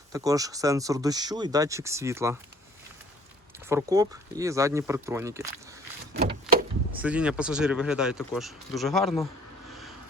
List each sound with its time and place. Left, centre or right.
0.1 s speech: centre
3.7 s speech: centre
7.0 s speech: centre